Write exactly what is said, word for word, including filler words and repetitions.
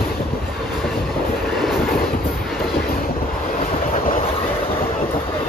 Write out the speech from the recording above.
(no speech)